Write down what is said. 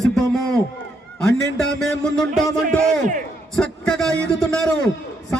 అన్నింటా మేము ముందుంటామంటూ చక్కగా ఈదుతున్నారు.